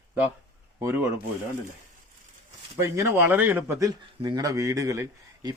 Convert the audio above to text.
ഇതാ ഒരു കുഴപ്പമില്ല, കണ്ടില്ലേ? അപ്പം ഇങ്ങനെ വളരെ എളുപ്പത്തിൽ നിങ്ങളുടെ വീടുകളിൽ ഈ